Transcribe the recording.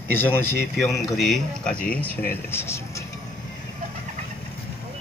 이성훈 씨 비오는 거리까지 전해드렸습니다.